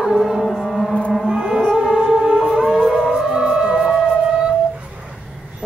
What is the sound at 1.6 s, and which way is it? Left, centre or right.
Music, centre.